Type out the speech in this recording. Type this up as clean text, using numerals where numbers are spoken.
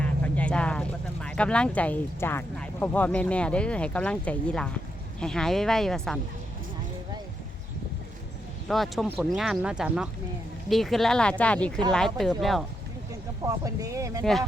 เข้าใจ จ้า ว่าเพิ่นบ่สำบาย กำลังใจจากพ่อพ่อแม่แม่ๆเด้อให้กำลังใจอีหลาให้หายไวๆว่าซั่น หายไว รอชมผลงานเนาะจ้ะเนาะ แม่น ดีขึ้นแล้วล่ะจ้าดีขึ้นหลายเติบแล้ว กินกับพ่อเพิ่นเด้แม่นบ่